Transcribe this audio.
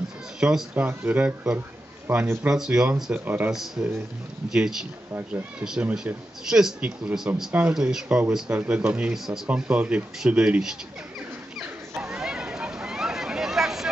Siostra, dyrektor, panie pracujące oraz dzieci. Także cieszymy się z wszystkich, którzy są z każdej szkoły, z każdego miejsca, skądkolwiek przybyliście.